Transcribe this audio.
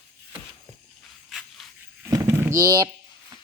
เย็บ